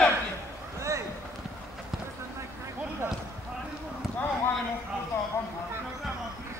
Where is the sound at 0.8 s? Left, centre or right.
Right.